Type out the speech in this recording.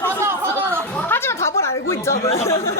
하지만 답을 알고 있잖아.